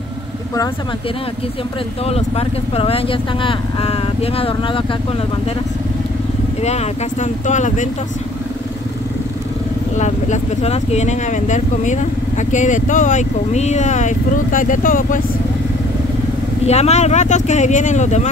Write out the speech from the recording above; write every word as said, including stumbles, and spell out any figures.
Y por eso se mantienen aquí siempre en todos los parques. Pero vean, ya están a, a, bien adornados acá con las banderas. Y vean, acá están todas las ventas. Las, las personas que vienen a vender comida. Aquí hay de todo, hay comida, hay fruta, hay de todo pues. Y ya más al rato es que se vienen los demás.